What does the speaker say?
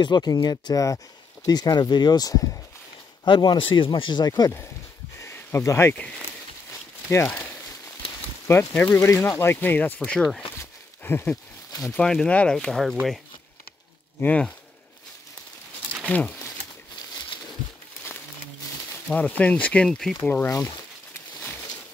Looking at these kind of videos, I'd want to see as much as I could of the hike. Yeah. But everybody's not like me, that's for sure. I'm finding that out the hard way. Yeah. Yeah. A lot of thin-skinned people around.